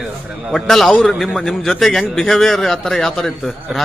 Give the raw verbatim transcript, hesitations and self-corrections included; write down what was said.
ಒಟ್ನಲ್ಲಿ ಅವ್ರು ನಿಮ್ಮ ನಿಮ್ ಜೊತೆಗೆ ಹೆಂಗ್ ಬಿಹೇವಿಯರ್ ಆ ಥರ ಯಾವ ಥರ ಇತ್ತು?